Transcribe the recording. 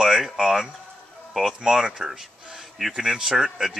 On both monitors. You can insert a